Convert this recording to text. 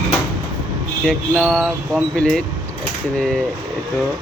Cake নেওয়া complete actually. তো।